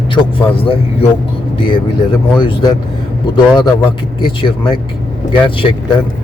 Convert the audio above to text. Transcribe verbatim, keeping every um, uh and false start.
Çok fazla yok diyebilirim. O yüzden bu doğada vakit geçirmek gerçekten.